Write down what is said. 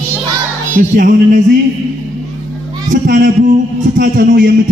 እስቲ አሁን እነዚህ ስታነቡ ስታጠኑ።